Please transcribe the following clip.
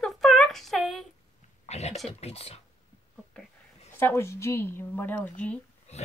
The Foxy. I like the pizza. Okay. So that was G. Everybody, that was G.